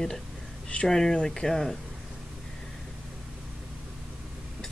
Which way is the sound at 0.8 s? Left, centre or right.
Centre.